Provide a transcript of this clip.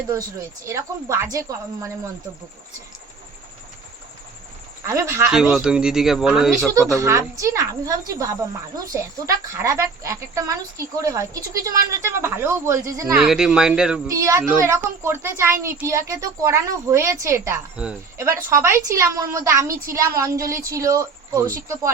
দোষ রয়েছে, এরকম বাজে মানে মন্তব্য করছে। আমি কি বলো তুমি দিদিকে বলো এইসব আমি শুধু কথাগুলো। ভাবছি না, আমি ভাবছি বাবা মানুষ এতটা খারাপ, এক একটা মানুষ কি করে হয়। কিছু কিছু মানুষ হচ্ছে আবার ভালোও বলছে যে না, নেগেটিভ মাইন্ডের টিয়া তো এরকম করতে চায়নি, টিয়াকে তো করানো হয়েছে এটা। হ্যাঁ। এবার সবাই ছিলাম ওর মধ্যে, আমি ছিলাম, অঞ্জলি ছিল, কৌশিক তো।